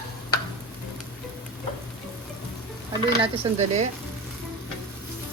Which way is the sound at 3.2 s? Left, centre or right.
Centre.